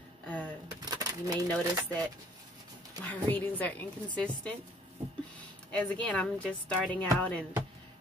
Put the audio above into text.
You may notice that my readings are inconsistent. As again, I'm just starting out and